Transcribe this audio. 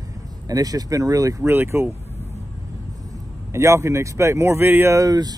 And it's just been really, really cool. And y'all can expect more videos.